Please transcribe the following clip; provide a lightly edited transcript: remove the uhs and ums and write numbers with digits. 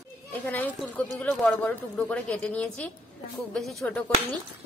এখানে আমি ফুলকপিগুলো বড় বড় টুকরো করে কেটে নিয়েছি, খুব বেশি ছোট করিনি।